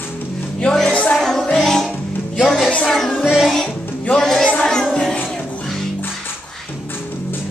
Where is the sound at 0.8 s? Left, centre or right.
Left.